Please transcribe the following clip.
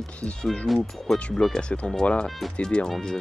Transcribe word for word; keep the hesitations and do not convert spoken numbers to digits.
Qui se joue, pourquoi tu bloques à cet endroit-là et t'aider à envisager.